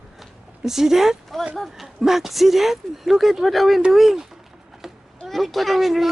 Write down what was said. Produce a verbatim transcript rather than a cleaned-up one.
You see that? Oh, I love Mark, see that? Look at what Owen doing. Look what Owen doing.